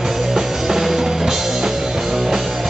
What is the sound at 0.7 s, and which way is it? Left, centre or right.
Music, centre.